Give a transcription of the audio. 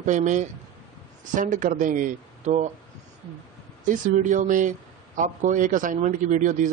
रुपये में सेंड कर देंगे। तो इस वीडियो में आपको एक असाइनमेंट की वीडियो दी।